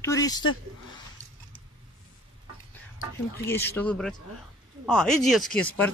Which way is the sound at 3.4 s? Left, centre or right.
Centre.